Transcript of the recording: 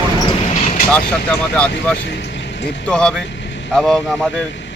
করব। তার সাথে আমাদের আদিবাসী নৃত্য হবে এবং আমাদের।